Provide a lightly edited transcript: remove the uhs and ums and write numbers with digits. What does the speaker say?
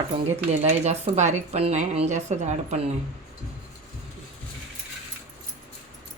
वाटून घेतलेला आहे. जास्त बारीक पण नाही आणि जास्त जाड पण नाही.